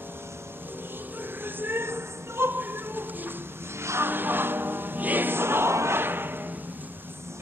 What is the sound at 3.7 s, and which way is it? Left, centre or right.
Music, right.